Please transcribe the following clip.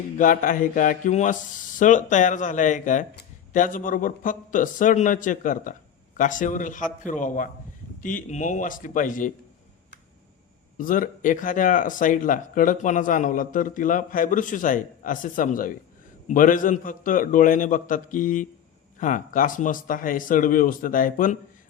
गाठ आहे का किंवा सळ तयार झाला आहे काय. त्याचबरोबर फक्त सड न चेक करता कासेवरील हात फिरवावा, ती मऊ असली पाहिजे. जर एखाद्या साईडला कडकपणा जाणवला तर तिला फायब्रोसिस आहे असे समजावे. बरेचजण फक्त डोळ्याने बघतात की हां, कास मस्त आहे, सड व्यवस्थित आहे, पण